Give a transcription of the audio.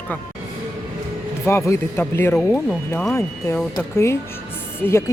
Два види таблерону, гляньте, отакий, який.